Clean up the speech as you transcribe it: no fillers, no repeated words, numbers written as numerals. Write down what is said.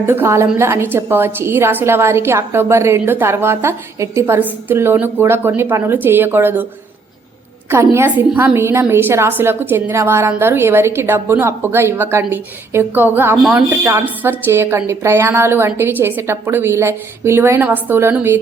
కాలంలో అని చెప్పవచ్చు. ఈ రాశుల వారికి అక్టోబర్ 2 తర్వాత ఎట్టి పరిస్థితుల్లోనూ కూడా కొన్ని పనులు చేయకూడదు. కన్యా, సింహ, మీన, మేష రాశులకు చెందిన వారందరూ ఎవరికి డబ్బును అప్పుగా ఇవ్వకండి. ఎక్కువగా అమౌంట్ ట్రాన్స్ఫర్ చేయకండి. ప్రయాణాలు వంటివి చేసేటప్పుడు విలువైన వస్తువులను మీ.